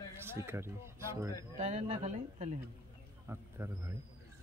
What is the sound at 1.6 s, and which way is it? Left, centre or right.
Speech, right.